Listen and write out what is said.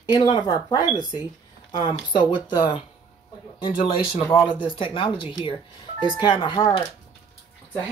And a lot of our privacy. So with the installation of all of this technology here, it's kind of hard to